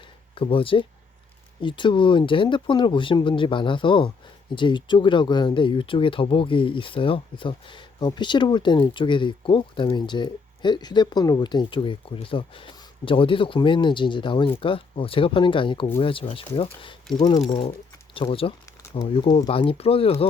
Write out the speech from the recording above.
그 뭐지? 유튜브 이제 핸드폰으로 보시는 분들이 많아서 이제 이쪽이라고 하는데 이쪽에 더보기 있어요. 그래서 PC로 볼 때는 이쪽에도 있고, 그 다음에 이제 휴대폰으로 볼 때는 이쪽에 있고, 그래서 이제 어디서 구매했는지 이제 나오니까 제가 파는 게 아니니까 오해하지 마시고요. 이거는 뭐 저거죠. 이거 많이 부러져서.